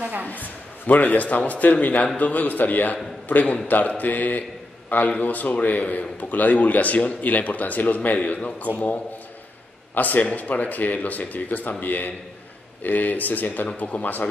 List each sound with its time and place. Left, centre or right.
0.0 s a sound: right
0.3 s a man's voice: left
9.9 s a man's voice: left